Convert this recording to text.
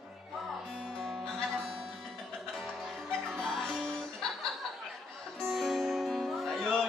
Ang alam ko. Ano ba? Ayun.